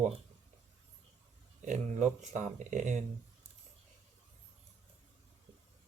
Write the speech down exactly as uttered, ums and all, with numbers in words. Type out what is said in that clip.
วก n ลบสาม n.